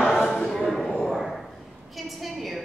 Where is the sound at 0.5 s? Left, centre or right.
Centre.